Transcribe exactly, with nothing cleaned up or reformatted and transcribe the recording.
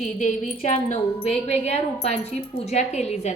देवीच्या नऊ वेगवेगळ्या रूपांची पूजा केली जाते.